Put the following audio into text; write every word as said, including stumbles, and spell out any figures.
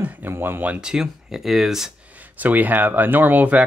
And one one two. It is, so we have a normal vector.